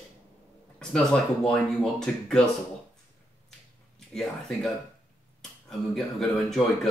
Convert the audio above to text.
It smells like a wine you want to guzzle. Yeah, I think I'm going to enjoy